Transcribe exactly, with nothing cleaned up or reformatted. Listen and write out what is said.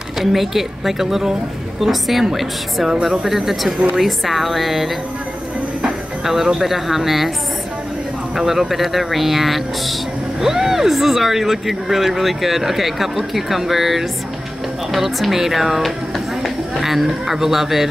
And make it like a little, little sandwich. So a little bit of the tabbouleh salad, a little bit of hummus, a little bit of the ranch. Ooh, this is already looking really, really good. Okay, a couple cucumbers, a little tomato, and our beloved